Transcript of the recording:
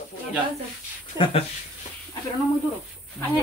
Ya. Ah, pero no muy duro.